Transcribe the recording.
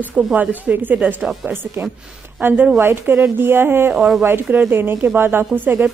उसको बहुत अच्छे तरीके से डस्ट ऑफ कर सकें। अंदर वाइट कलर दिया है और वाइट कलर देने के बाद आंखों से अगर